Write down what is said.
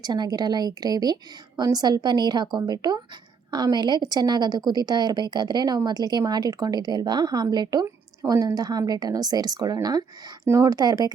ಚೆನ್ನಾಗಿರಲ್ಲ ಈ ಗ್ರೇವಿ. ಒಂದು ಸ್ವಲ್ಪ ನೀರು ಹಾಕ್ಕೊಂಬಿಟ್ಟು ಆಮೇಲೆ ಚೆನ್ನಾಗಿ ಅದು ಕುದೀತಾ ಇರಬೇಕಾದ್ರೆ ನಾವು ಮೊದಲಿಗೆ ಮಾಡಿಟ್ಕೊಂಡಿದ್ವಿ ಅಲ್ವಾ ಆಮ್ಲೆಟು, ಒಂದೊಂದು ಆಮ್ಲೆಟನ್ನು ಸೇರಿಸ್ಕೊಳ್ಳೋಣ. ನೋಡ್ತಾ ಇರಬೇಕಾದ್ರೆ.